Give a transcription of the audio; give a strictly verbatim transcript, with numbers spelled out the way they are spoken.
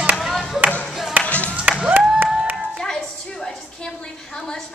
Yeah, it's true. I just can't believe how much